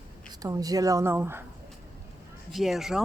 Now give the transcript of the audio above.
Z tą zieloną wieżą.